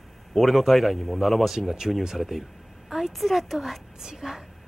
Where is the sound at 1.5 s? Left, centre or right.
Centre.